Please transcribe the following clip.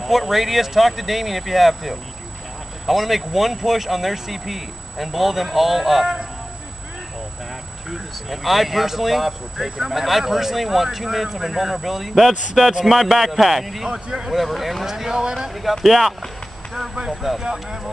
Foot radius, talk to Damien if you have to. I want to make one push on their CP and blow them all up. And I personally want 2 minutes of invulnerability. That's my backpack. Whatever, amnesty. Yeah. 12,000.